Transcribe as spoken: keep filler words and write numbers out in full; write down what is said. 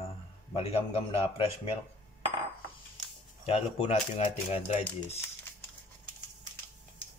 Maligamgam na fresh milk. Ihalo po natin yung ating uh, dried yeast.